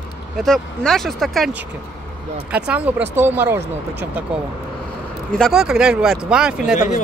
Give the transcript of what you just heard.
Это наши стаканчики. Да. От самого простого мороженого, причем такого. Не такое, когда бывает вафельное, там, с